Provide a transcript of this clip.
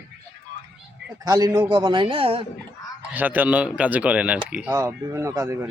খালি নৌকা বানাই না, সাথে অন্য কাজ করেন আর কি। হ্যাঁ, বিভিন্ন কাজে করি।